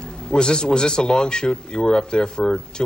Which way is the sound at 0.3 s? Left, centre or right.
Left.